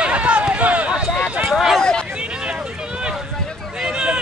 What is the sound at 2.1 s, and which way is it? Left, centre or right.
Boat, right.